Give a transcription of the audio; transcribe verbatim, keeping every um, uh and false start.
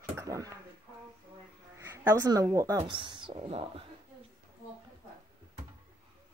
Come on. That wasn't a what, that was so not.